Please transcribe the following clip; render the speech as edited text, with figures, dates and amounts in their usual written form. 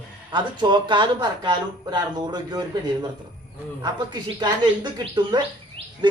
അത് ചോക്കാനും പറക്കാനും ഒരു 600 രൂപയ്ക്ക് ഒരു പെണ്ണിനെ നിർത്തണം. അപ്പൊ കൃഷിക്കാരന് എന്ത് കിട്ടുന്ന?